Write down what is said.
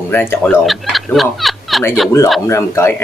Ra chọi lộn, đúng không? Không lẽ giờ quýnh lộn ra mà cởi.